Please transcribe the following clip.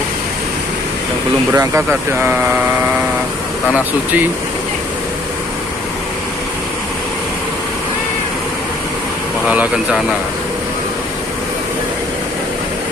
Yang belum berangkat ada Tanah Suci, Pahala Kencana.